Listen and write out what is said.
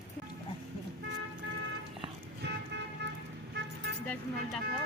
दशमलव दाखव.